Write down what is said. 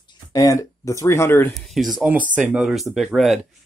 And the 300 uses almost the same motor as the Big Red.